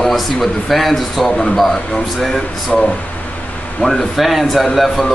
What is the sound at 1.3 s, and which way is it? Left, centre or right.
Speech, centre.